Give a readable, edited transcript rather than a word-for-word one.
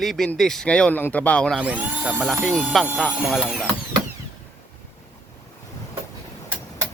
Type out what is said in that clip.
11 days ngayon ang trabaho namin sa malaking bangka, mga langga.